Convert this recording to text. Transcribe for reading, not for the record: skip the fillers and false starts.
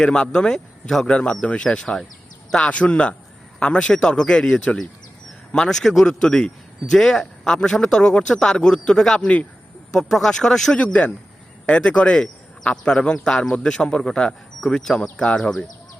মাধ্যমে, ঝগড়ার মাধ্যমে শেষ হয়। তা আসুন না আমরা সেই তর্ককে এড়িয়ে চলি, মানুষকে গুরুত্ব দিই। যে আপনার সামনে তর্ক করছে তার গুরুত্বটাকে আপনি প্রকাশ করার সুযোগ দেন। এতে করে আপনার এবং তার মধ্যে সম্পর্কটা খুবই চমৎকার হবে।